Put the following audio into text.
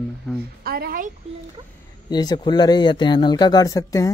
हाँ। और है खुलल का? यही से खुला रही, या तो यहाँ नलका गाड़ सकते हैं।